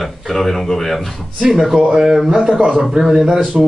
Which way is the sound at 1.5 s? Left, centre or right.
Centre.